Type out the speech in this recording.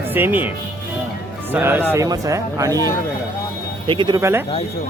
Semi आहे, सेमच आहे. आणि हे किती रुपयाला आहे? 250.